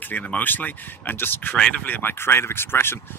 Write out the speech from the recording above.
And emotionally and just creatively, my creative expression.